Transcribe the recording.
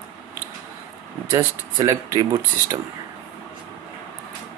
Just select reboot system.